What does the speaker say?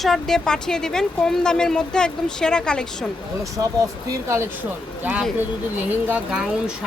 দিয়ে পাঠিয়ে দিবেন, কম দামের মধ্যে একদম সেরা কালেকশন। এগুলো সব অস্থির কালেকশন, যা আপনি যদি লেহেঙ্গা, গাউন।